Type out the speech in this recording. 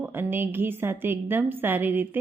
અને ઘી સાથે એકદમ સારી રીતે.